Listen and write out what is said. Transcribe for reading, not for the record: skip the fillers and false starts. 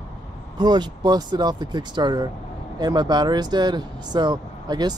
Pretty much busted off the Kickstarter, and my battery is dead, so I guess.